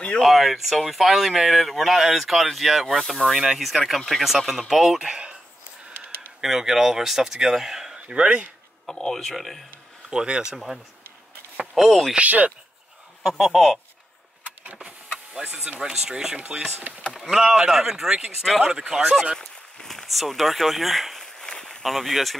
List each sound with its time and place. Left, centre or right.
0.2 s speech: centre
6.4 s speech: centre
9.0 s speech: centre
10.0 s speech: right
11.6 s speech: centre
12.2 s speech: right
13.2 s speech: centre
14.4 s vehicle: right
15.0 s power windows: centre
15.8 s speech: centre
17.1 s speech: centre
19.3 s speech: centre
21.2 s a sound: centre
21.8 s speech: centre